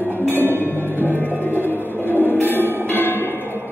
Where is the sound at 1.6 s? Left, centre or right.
Right.